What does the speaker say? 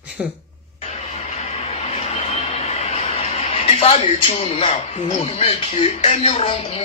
Ife a na-eti unu now, unu make any wrong.